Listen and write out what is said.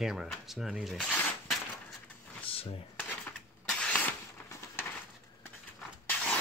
Camera. It's not easy. Let's see.